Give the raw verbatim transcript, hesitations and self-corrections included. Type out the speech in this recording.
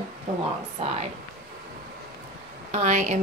the long side. I am